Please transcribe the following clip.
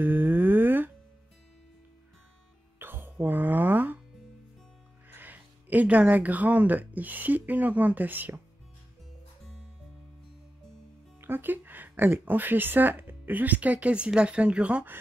2, 3, et dans la grande ici, une augmentation. Ok, allez, on fait ça jusqu'à quasi la fin du rang.